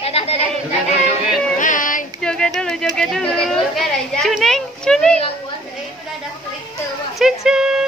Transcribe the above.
Joget dulu, joget dulu. Cuneng, cuneng. Cucu.